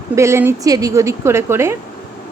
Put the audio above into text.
বেলে নিচ্ছি এদিক ওদিক করে করে।